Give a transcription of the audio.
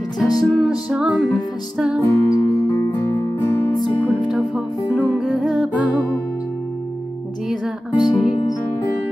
Die Taschen schon verstaut, Zukunft auf Hoffnung gebaut. Dieser Abschied.